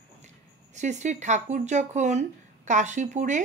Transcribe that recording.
শ্রী শ্রী ঠাকুর যখন কাশীপুরে